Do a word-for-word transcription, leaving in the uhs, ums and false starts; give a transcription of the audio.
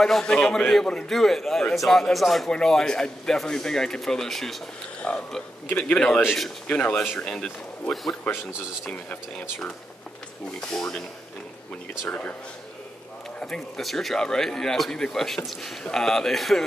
I don't think I'm going to be able to do it. Uh, that's not that's not my point at all. I, I definitely think I can fill those shoes. Uh, but given given how last year, given how last year ended, what what questions does this team have to answer moving forward and, and when you get started here? I think that's your job, right? You ask me the questions. Uh, they,